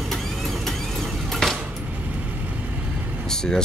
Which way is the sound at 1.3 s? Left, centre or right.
Centre.